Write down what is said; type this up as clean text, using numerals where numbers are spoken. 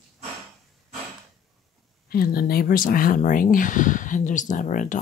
And the neighbors are hammering, and there's never a dull